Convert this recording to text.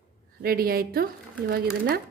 Ready ಆಯಿತು. ಇವಾಗ ಇದನ್ನು.